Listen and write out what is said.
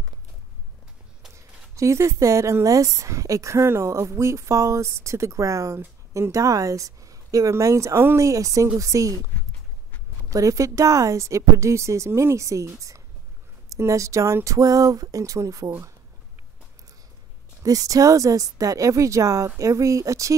Jesus said, unless a kernel of wheat falls to the ground and dies, it remains only a single seed. But if it dies, it produces many seeds. And that's John 12:24. This tells us that every job, every achievement,